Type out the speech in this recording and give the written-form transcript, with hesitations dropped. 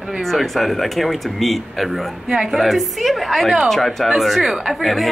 It'll be really So excited. I can't wait to meet everyone. Yeah, I can't wait to see it. I know. Tribe Tyler. That's true. I forget we